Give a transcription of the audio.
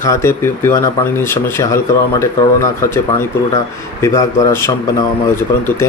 ખાતે પીવાના પાણીની સમસ્યા હલ કરવા માટે કરોડોના ખર્ચે પાણી પુરવઠા વિભાગ દ્વારા સંપ બનાવવામાં આવ્યો છે, પરંતુ તેમ